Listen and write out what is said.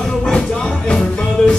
Runaway daughter and her mother.